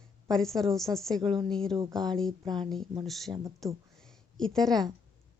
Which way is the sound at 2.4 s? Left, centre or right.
Centre.